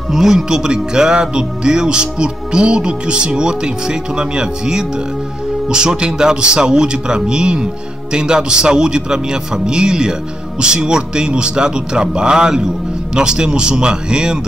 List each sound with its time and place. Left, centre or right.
0.1 s speech: centre